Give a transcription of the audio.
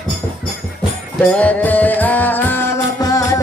Tete.